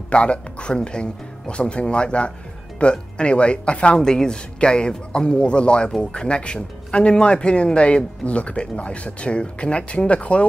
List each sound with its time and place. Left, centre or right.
0.1 s speech: left
4.0 s speech: centre